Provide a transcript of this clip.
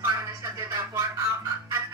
ফারহানের সাথে, তারপর।